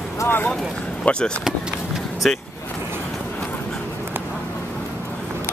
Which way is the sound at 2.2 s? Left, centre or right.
Centre.